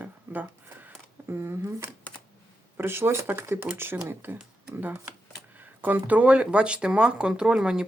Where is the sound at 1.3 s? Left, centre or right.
Right.